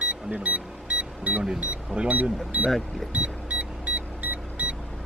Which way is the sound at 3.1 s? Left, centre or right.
Right.